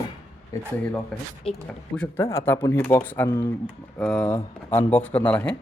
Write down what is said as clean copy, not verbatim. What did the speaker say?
याचं हे लॉक आहे. एक मिनिट. बघू शकता, आता आपण हे बॉक्स अनबॉक्स करणार आहे.